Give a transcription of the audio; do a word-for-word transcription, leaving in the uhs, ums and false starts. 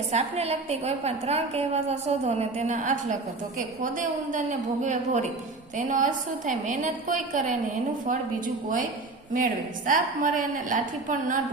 સાપને લગતી કોઈ પણ ત્રણ કહેવતો શોધો અને તેના અર્થ લખો. તો કે ખોદે ઉંદરને ભોગવે ભોરી, તો એનો અર્થ શું થાય? મહેનત કોઈ કરે ને એનું ફળ બીજું કોઈ મેળવે. સાપ મરે અને લાઠી પણ ન.